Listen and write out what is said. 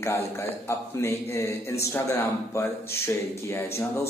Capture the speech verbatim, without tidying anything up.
निकाल कर अपने इंस्टाग्राम पर शेयर किया है। जी हाँ।